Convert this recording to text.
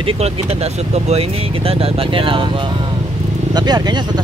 Jadi kalau kita tidak suka buah ini, kita tidak pakai, tidak apa-apa. Tapi harganya tetap.